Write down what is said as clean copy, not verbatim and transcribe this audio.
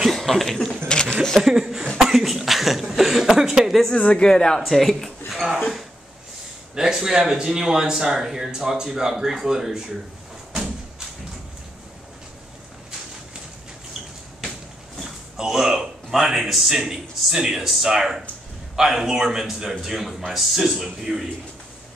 Okay, this is a good outtake. Next, we have a genuine siren here to talk to you about Greek literature. Hello, my name is Cindy, Cindy the Siren. I lure men to their doom with my sizzling beauty.